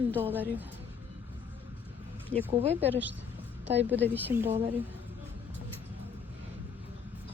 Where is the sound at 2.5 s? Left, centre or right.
Centre.